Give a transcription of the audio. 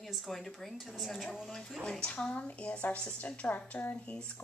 Is going to bring to the Central Illinois Food Bank. And Tom is our assistant director, and he's